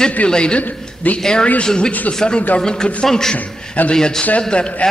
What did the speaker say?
Stipulated the areas in which the federal government could function. And they had said that